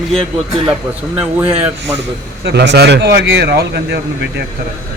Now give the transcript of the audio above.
ನಮಗೆ ಗೊತ್ತಿಲ್ಲಪ್ಪ, ಸುಮ್ಮನೆ ಊಹೆ ಯಾಕೆ ಮಾಡಬೇಕು? ಅಲ್ಲ ಸರ್. ಪ್ರತ್ಯೇಕವಾಗಿ ರಾಹುಲ್ ಗಾಂಧಿ ಅವ್ರನ್ನ ಭೇಟಿ ಆಗ್ತಾರೆ.